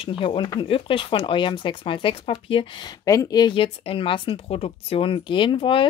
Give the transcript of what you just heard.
Hier unten übrig von eurem 6x6 Papier. Wenn ihr jetzt in Massenproduktion gehen wollt.